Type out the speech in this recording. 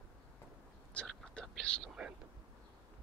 Църквата е близо до мен.